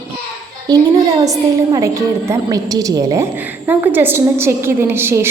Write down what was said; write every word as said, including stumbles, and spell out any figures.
ഇങ്ങനൊരവസ്ഥയിൽ മടക്കിയെടുത്ത material നമുക്ക് just ഒന്ന് check ചെയ്തതിന് ശേഷം.